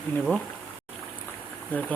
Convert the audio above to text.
নেব।